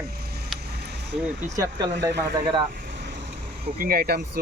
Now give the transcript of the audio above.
ఇవి ఫిష్ అట్కలు ఉన్నాయి మన దగ్గర, కుకింగ్ ఐటమ్స్.